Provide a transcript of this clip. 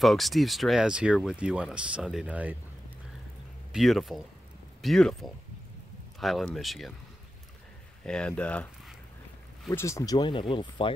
Folks, Steve Straz here with you on a Sunday night. Beautiful, beautiful Highland, Michigan. And we're just enjoying a little fire.